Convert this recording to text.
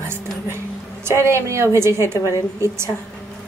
ভাজতে হবে। চাইলে এমনিও ভেজে খাইতে পারেন, ইচ্ছা।